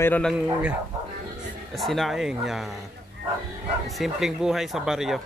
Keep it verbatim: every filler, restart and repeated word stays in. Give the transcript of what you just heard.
Mayroon ng sinaing. Yeah. Simpleng buhay sa baryo.